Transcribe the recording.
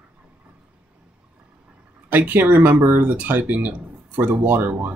I can't remember the typing for the water one.